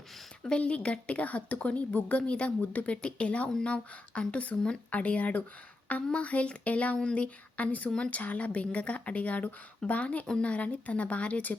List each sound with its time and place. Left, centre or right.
0.4 s a woman's voice: left
7.9 s a woman's voice: centre
8.1 s a woman's voice: left